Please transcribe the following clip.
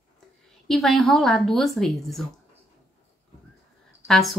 E vai enrolar duas vezes, ó. Passa